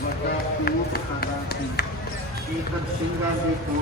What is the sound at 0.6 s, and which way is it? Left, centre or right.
Speech, left.